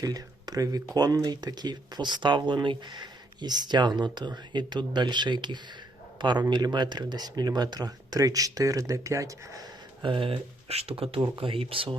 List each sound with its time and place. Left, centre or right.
0.0 s a man's voice: right
10.0 s speech: right